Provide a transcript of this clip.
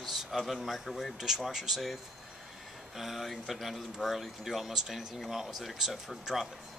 Oven, microwave, dishwasher safe. You can put it under the broiler. You can do almost anything you want with it except for drop it.